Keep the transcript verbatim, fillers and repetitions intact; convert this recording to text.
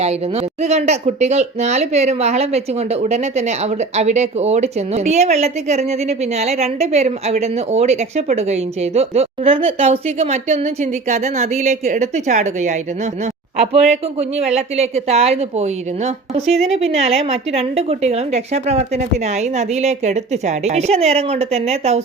ആയിരുന്നു. ഇത് കണ്ട കുട്ടികൾ നാലു പേരും ബഹളം വെച്ചുകൊണ്ട് ഉടനെ തന്നെ അവിടെ അവിടേക്ക് ഓടിച്ചെന്നു. കുട്ടിയെ വെള്ളത്തിൽ എറിഞ്ഞതിന് പിന്നാലെ രണ്ടുപേരും അവിടുന്ന് ഓടി രക്ഷപ്പെടുകയും ചെയ്തു. തുടർന്ന് തൗസീഖ് മറ്റൊന്നും ചിന്തിക്കാതെ നദിയിലേക്ക് എടുത്തു ചാടുകയായിരുന്നു. അപ്പോഴേക്കും കുഞ്ഞ് വെള്ളത്തിലേക്ക് താഴ്ന്നു പോയിരുന്നു. തൗസീദിന് പിന്നാലെ മറ്റു രണ്ട് കുട്ടികളും രക്ഷാപ്രവർത്തനത്തിനായി നദിയിലേക്ക് എടുത്തു ചാടി. നിമിഷ നേരം കൊണ്ട് തന്നെ.